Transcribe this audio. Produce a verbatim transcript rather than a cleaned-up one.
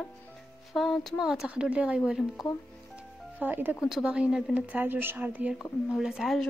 فأنتم غتاخذوا اللي غيوالمكم. فإذا كنتو باغيين البنات تعالجوا الشعر ديالكم ولا تعالجوا.